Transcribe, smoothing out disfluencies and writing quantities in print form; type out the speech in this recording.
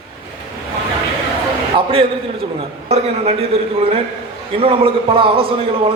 அப்படியே எந்திரிச்சு சொல்லுங்க. எல்லாருக்கும் என்ன நன்றியை தெரிவித்துக் கொள்கிறேன். இன்னும் நம்மளுக்கு பல ஆலோசனைகளை.